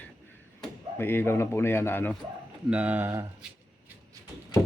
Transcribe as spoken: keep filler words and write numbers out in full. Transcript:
May ilaw na po na yan na ano, na.